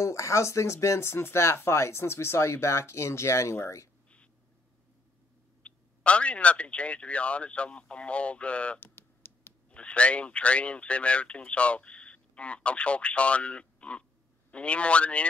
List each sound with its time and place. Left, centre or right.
0.0 s speech: left
5.6 s speech: centre
8.7 s a sound: left
9.7 s speech: centre